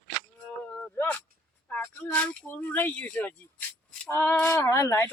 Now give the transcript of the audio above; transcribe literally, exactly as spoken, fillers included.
અ, આટલું સારું કોરું રહી ગયું છે હજી. આ હા, લાઈટ.